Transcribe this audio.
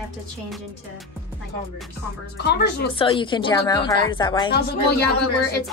Have to change into like Converse. Converse. Converse. So you can jam out hard, is that why? Well, yeah, but it's